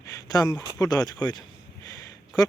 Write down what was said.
Tamam, burada hadi koydum. Kork.